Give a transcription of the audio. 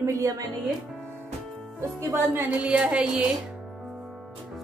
में लिया मैंने ये। उसके बाद मैंने लिया है ये।